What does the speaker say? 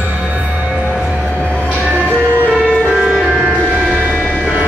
(no speech)